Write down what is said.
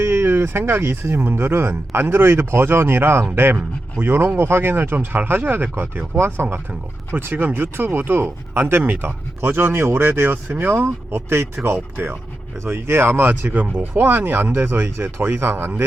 생각이 있으신 분들은 안드로이드 버전이랑 램 뭐 이런 거 확인을 좀 잘 하셔야 될 것 같아요. 호환성 같은 거. 그리고 지금 유튜브도 안 됩니다. 버전이 오래되었으며 업데이트가 없대요. 그래서 이게 아마 지금 뭐 호환이 안 돼서 이제 더 이상 안